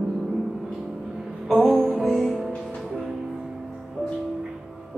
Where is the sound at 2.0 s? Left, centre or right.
Centre.